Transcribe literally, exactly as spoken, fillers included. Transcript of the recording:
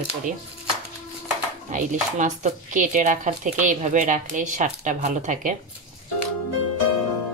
করি। আর ইলিশ মাছ তো কেটে রাখার থেকে এইভাবে রাখলেই স্বাদটা ভালো থাকে।